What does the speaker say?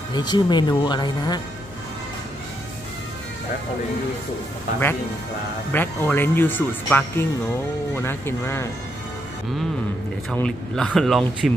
นี่ชื่อเมนูอะไรนะฮะ Black Orange Yuzu Sparkling ครับ Black Orange Yuzu Sparkling โอ้ น่ากินมาก เดี๋ยว ลองชิม